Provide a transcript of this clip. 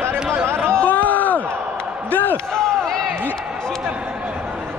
Bă! Dă!